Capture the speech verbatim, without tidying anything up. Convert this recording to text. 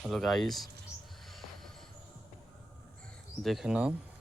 Hello guys, দেখে নাও।